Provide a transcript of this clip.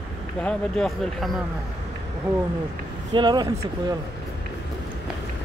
بهاء بده ياخذ الحمامة وهو نور. يلا روح امسكه يلا.